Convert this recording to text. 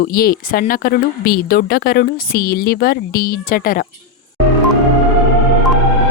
A ಸಣ್ಣ ಕರುಳು, B ದೊಡ್ಡ ಕರುಳು, C liver, D ಜಠರ.